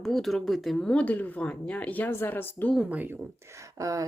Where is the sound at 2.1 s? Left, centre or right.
Left.